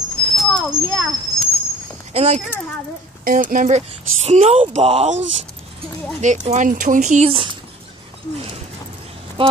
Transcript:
Oh, yeah. And like, Sure have it. And remember, snowballs? Yeah. They want Twinkies.